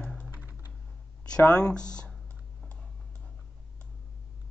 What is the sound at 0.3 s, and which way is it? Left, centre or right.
Typing, right.